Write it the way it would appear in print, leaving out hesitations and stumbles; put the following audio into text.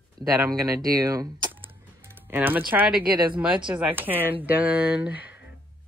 that I'm gonna do. And I'm gonna try to get as much as I can done.